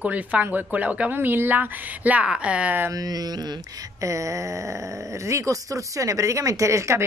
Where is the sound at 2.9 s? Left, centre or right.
Right.